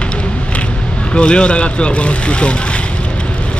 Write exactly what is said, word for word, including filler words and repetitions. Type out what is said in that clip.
Quello lì è un ragazzo che ho conosciuto.